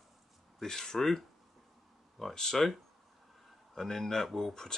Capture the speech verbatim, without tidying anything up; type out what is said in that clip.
This through like so, and then that will protect.